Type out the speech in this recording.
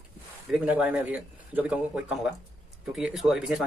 विवेक बिंद्रा के बारे में अभी जो भी कहूँ वही कम होगा, क्योंकि इसको अभी बिजनेस।